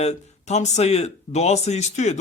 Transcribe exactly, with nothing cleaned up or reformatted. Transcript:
Tam sayı, doğal sayı istiyor ya.